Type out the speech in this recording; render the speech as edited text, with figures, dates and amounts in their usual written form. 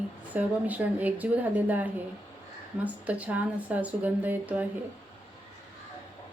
सर्व मिश्रण एकजीव झालेलं आहे. मस्त छान असा सुगंध येतो आहे.